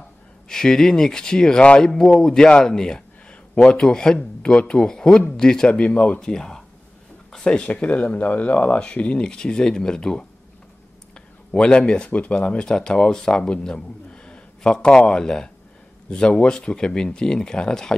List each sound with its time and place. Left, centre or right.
0.5 s speech: centre
2.6 s a sound: centre
3.5 s speech: centre
5.8 s speech: left
7.6 s speech: left
11.5 s speech: centre